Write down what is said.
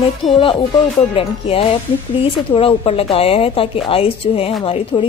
थोड़ा ऊपर ऊपर ब्लेंड किया है, अपनी क्रीज से थोड़ा ऊपर लगाया है ताकि आईज जो है हमारी थोड़ी।